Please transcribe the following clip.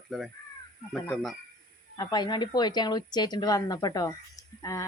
അല്ലേ? മറ്റന്നാ. അപ്പൊ അതിന് വേണ്ടി പോയിട്ട് ഞങ്ങൾ ഉച്ചയായിട്ടുണ്ട് വന്നപ്പോട്ടോ.